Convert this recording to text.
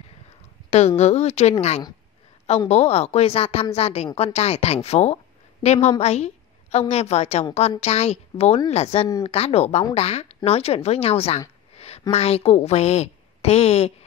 Từ ngữ chuyên ngành. Ông bố ở quê ra thăm gia đình con trai ở thành phố. Đêm hôm ấy, ông nghe vợ chồng con trai vốn là dân cá độ bóng đá nói chuyện với nhau rằng: mai cụ về, thế.